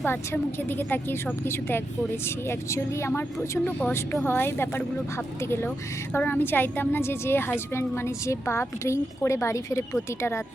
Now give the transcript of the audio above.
বাচ্চার মুখের দিকে তাকিয়ে সব কিছু ত্যাগ করেছি। অ্যাকচুয়ালি আমার প্রচণ্ড কষ্ট হয় ব্যাপারগুলো ভাবতে গেলেও, কারণ আমি চাইতাম না যে যে হাজব্যান্ড মানে যে বাপ ড্রিঙ্ক করে বাড়ি ফেরে প্রতিটা রাত।